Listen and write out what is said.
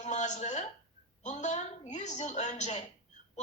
Yılmazlığı bundan 100 yıl önce.